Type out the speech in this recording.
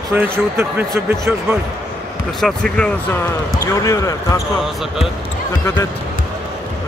Sledeću utakmicu bit će još bolje. Do sad si igrao za juniore, tako? Za kadete. Za kadete.